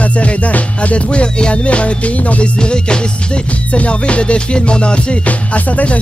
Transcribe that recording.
Matière aidant à détruire et à nuire à un pays non désiré qui a décidé de s'énerver de défier le monde entier. À sa tête, un